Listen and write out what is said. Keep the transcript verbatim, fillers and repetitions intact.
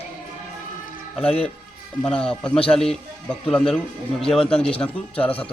అలాగే మన పద్మశాలి భక్తులందరూ విజయవంతంగా చేసినందుకు చాలా సంతోషం.